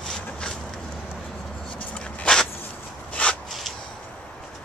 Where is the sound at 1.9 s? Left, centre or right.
Centre.